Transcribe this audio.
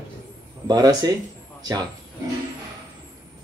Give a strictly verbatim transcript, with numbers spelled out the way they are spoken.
बारह से चार।